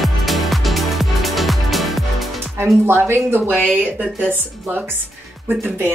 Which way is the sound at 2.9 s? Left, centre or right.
Right.